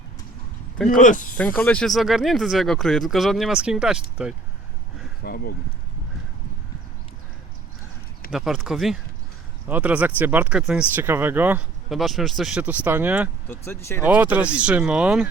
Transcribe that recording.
Ten koleś jest ogarnięty, co ja go kryję, tylko że on nie ma z kim grać tutaj. Chwała Bogu. Da Bartkowi? O, teraz akcja Bartka, to nic ciekawego. Zobaczmy, czy coś się tu stanie. To co dzisiaj O, teraz Szymon.